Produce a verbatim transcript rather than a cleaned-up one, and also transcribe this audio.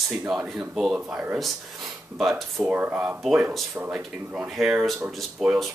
Not an Ebola virus, but for uh, boils, for like ingrown hairs or just boils.